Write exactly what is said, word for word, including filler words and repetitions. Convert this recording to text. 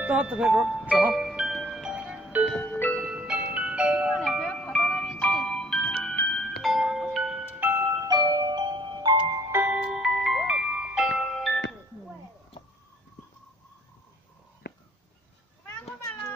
等下自拍照，正好。